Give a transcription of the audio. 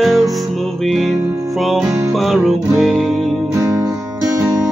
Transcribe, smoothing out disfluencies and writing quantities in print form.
Moving from far away.